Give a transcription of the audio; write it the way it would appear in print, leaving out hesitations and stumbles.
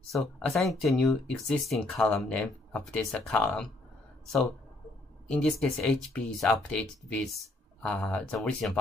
So assigning to a new existing column name updates the column. So in this case, HP is updated with the original.